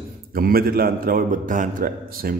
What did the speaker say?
ગમે તેટલા અંતરા હોય, બધા અંતરા સેમ.